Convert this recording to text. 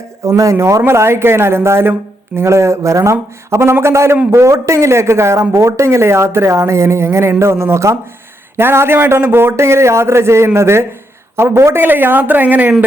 ഒന്ന് നോർമൽ ആയിക്കഴിഞ്ഞാൽ എന്തായാലും നിങ്ങൾ വരണം. അപ്പോൾ നമുക്കെന്തായാലും ബോട്ടിങ്ങിലേക്ക് കയറാം. ബോട്ടിങ്ങിലെ യാത്രയാണ് ഇനി എങ്ങനെയുണ്ട് ഒന്ന് നോക്കാം. ഞാൻ ആദ്യമായിട്ടാണ് ബോട്ടിങ്ങിൽ യാത്ര ചെയ്യുന്നത്. അപ്പോൾ ബോട്ടിങ്ങിലെ യാത്ര എങ്ങനെയുണ്ട്?